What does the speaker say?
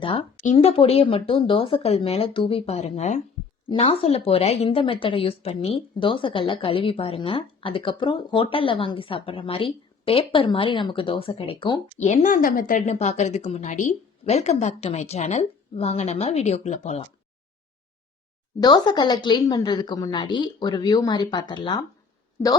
இந்த பொடியை மட்டும் தோசைக்கல் மேல தூவி பாருங்க. நான் சொல்ல போற இந்த மெத்தடை யூஸ் பண்ணி தோசைக்கல்ல கழுவி பாருங்க. அதுக்கப்புறம் ஹோட்டல்ல வாங்கி சாப்பிட்ற மாதிரி பேப்பர் மாதிரி நமக்கு தோசை கிடைக்கும். என்ன அந்த மெத்தட்னு பாக்குறதுக்கு முன்னாடி welcome back to my channel. வாங்க நம்ம வீடியோக்குள்ள போலாம். தோசைக்கல்லை கிளீன் பண்றதுக்கு முன்னாடி ஒரு வியூ மாதிரி பார்த்துடலாம்.